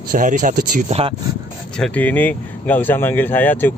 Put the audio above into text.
Sehari 1 juta. Jadi ini nggak usah manggil saya, cukup.